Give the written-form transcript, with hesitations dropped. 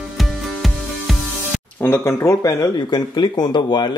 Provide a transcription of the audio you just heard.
On the control panel, you can click on the wireless.